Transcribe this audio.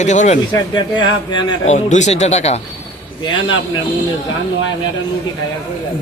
খেতে পারবেন? ও, দুই চারটা টাকা। দেন আপনার মনে জান হয়, আমি একটা নুটি খাইয়া।